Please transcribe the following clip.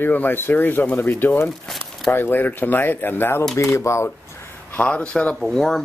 Video in my series I'm going to be doing probably later tonight, and that'll be about how to set up a worm.